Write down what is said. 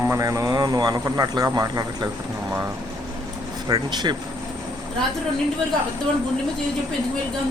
నేను నువ్వు అనుకున్నట్లుగా మాట్లాడట్లేదు కనకమ్మ. ఫ్రెండ్షిప్. రాత్రి 2 వరకు అబద్ధం గుండె మీద చెప్పి ఎందుకు వెళ్గా?